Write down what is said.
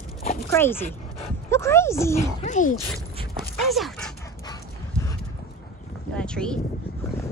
You're crazy. You're crazy. Hey, eyes out. You want a treat?